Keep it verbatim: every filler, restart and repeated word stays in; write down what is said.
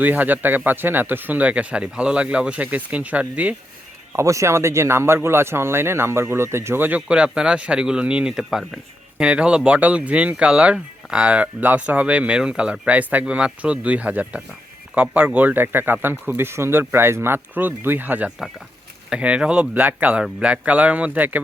দুই হাজার টাকা পাচ্ছেন এত সুন্দর একটা শাড়ি। ভালো লাগলে অবশ্যই একটা স্ক্রিনশট দিয়ে অবশ্যই আমাদের যে নাম্বারগুলো আছে অনলাইনে, নাম্বারগুলোতে যোগাযোগ করে আপনারা শাড়িগুলো নিয়ে নিতে পারবেন। এখানে এটা হলো bottle green colour আর ব্লাউজটা হবে maroon colour. Price থাকবে মাত্র দুই হাজার টাকা। কপার গোল্ড একটা কাতান, খুবই সুন্দর, প্রাইস মাত্র দুই হাজার টাকা। এখানে এটা হলো black colour, black কালারের মধ্যে একেবারে।